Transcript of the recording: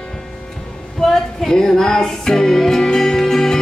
What can I say?